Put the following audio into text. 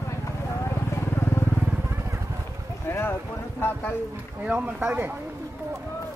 ហើយពួកនោះថាទៅនេះមិនទៅទេ។